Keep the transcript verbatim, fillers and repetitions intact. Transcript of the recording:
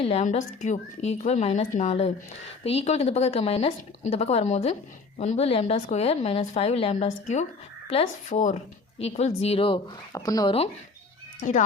Lambda cube equal minus நாலு. இப்போ ஈக்குவலுக்கு இந்த பக்கம் இருக்க மைனஸ் இந்த பக்கம் வரும்போது ஒன்பது lambda square minus five lambda cube plus four equal zero அப்படின்னு வரும். இது.